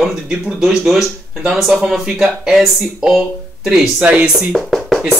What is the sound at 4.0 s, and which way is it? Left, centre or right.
Speech, right.